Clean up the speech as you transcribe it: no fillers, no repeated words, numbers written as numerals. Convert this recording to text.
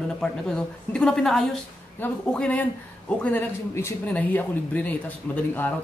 Na part na to. Hindi ko na pinaayos. Sabi ko, okay na yan. Okay na yan kasi siyempre nahiya ako, libre na eh. Tapos madaling araw.